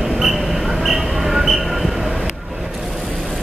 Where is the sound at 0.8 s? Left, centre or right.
Centre.